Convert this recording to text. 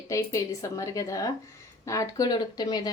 అయిపోయింది సమ్మర్ కదా. నాటుకోడి ఉడకటం మీద.